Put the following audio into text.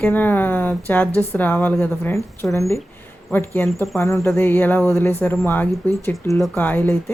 Charges రావాలి కదా friends. చూడండి వాటికి ఎంత పని ఉంటుంది, ఎలా వదిలేశారు, మాగిపోయి చెట్టుల్లో కాయలు అయితే.